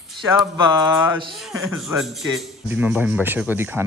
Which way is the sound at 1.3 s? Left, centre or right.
Centre.